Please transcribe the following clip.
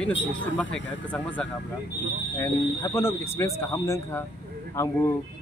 Ino chwng shoot ma khaikha kwchangma jaga bla. And haiphano experience kaham no wngkha. Ang bo.